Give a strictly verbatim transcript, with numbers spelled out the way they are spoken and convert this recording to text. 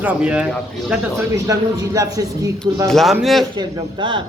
Zrobię. Dla to, co robisz dla ludzi, dla wszystkich, kurwa. Dla mnie? Cierpią, tak.